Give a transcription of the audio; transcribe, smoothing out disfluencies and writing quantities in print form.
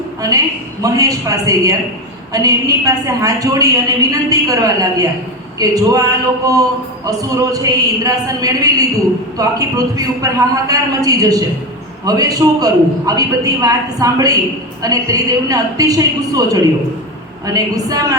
અને મહેશ પાસે ગયા અને એમની પાસે હાથ જોડી અને વિનંતી કરવા લાગ્યા કે જો આ લોકો અસુરો છે એ ઇન્દ્રાસન મેળવી લીધું તો આખી પૃથ્વી ઉપર હાહાકાર મચી જશે, હવે શું કરવું? આવી બધી વાત સાંભળી અને ત્રિદેવને અતિશય ગુસ્સો ચડ્યો અને ગુસ્સામાં.